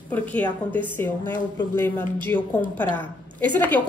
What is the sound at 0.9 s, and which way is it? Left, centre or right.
A woman's voice, centre.